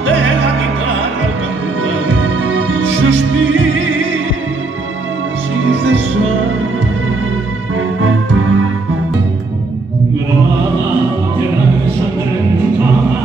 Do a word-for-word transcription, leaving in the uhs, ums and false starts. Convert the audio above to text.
De la guitarra al cantar suspira sin cesar. Granada, tierra ensangrentada.